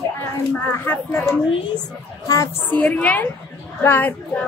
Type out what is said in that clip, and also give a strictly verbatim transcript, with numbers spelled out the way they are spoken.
I'm uh, half Lebanese, half Syrian, but uh,